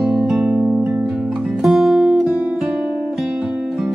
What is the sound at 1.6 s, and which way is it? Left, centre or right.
Music, centre.